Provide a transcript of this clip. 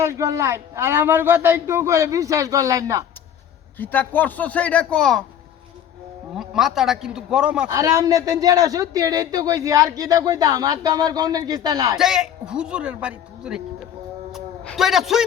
করলেন আর আমার কথা একটু করে বিশ্বাস করলেন না। কিতা করছো সেইটা ক, মাথাটা কিন্তু গরম আছে। আর আমনে তেন যেটা সত্যি এটাই তো কইছি, আর কিতা কইতাম, আর তো আমার গৌনের কিস্তা নাই। তে হুজুরের বাড়ি হুজুরে কি দেখো তো এটা সুই।